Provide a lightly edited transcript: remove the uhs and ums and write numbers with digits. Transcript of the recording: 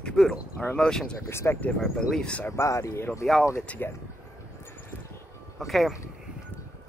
Caboodle. Our emotions, our perspective, our beliefs, our body, it'll be all of it together. Okay.